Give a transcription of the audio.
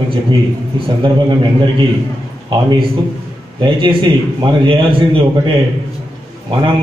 అని చెప్పి ఈ సందర్భంగా మీ అందరికీ హామీ ఇస్తూ, దయచేసి మనం చేయాల్సింది ఒకటే, మనం.